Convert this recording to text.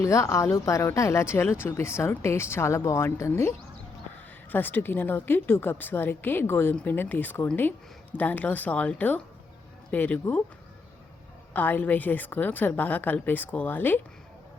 ఆలు పరోటా ఎలా చేయాలో చూపిస్తాను. టేస్ట్ చాలా బాగుంటుంది. ఫస్ట్ గిన్నెలోకి 2 కప్స్ వరకు గోధుమ పిండిని తీసుకోండి. దాంట్లో సాల్ట్, పెరుగు, ఆయిల్ వేసేసుకొని ఒకసారి బాగా కలిపేసుకోవాలి.